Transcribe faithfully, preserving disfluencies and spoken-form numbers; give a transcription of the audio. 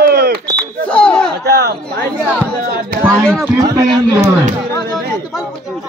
Point fifteen eleven.